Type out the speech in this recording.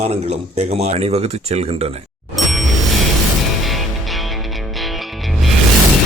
விமானங்களும் வேகமாக அணிவகுத்துச் செல்கின்றன.